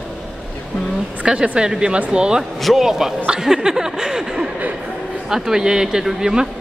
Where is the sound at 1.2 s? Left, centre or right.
Centre.